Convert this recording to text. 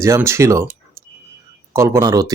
Jam ছিল কল্পনার অতীত।